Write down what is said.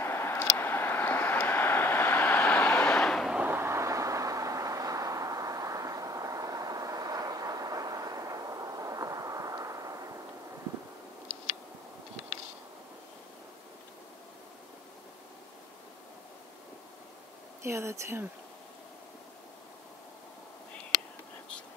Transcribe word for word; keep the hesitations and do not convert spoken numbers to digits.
Yeah, that's him.